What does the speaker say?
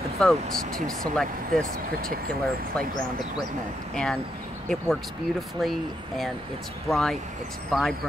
The votes to select this particular playground equipment, and it works beautifully, and it's bright, it's vibrant.